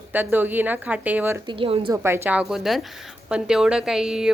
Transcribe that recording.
झोपतात दोघी ना खाटेवरती घेऊन झोपायच्या अगोदर, पण तेवढं काही.